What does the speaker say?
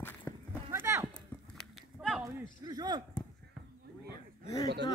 Eita.